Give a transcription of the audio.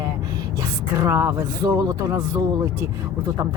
Яскраве, золото на золоті. Ото там.